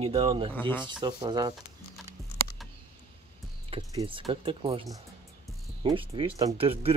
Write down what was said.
Недавно, 10 часов назад. Капец, как так можно? Видишь, там даже дырка.